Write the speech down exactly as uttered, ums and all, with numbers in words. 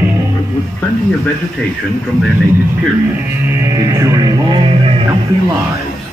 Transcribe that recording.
With plenty of vegetation from their native periods, ensuring long, healthy lives.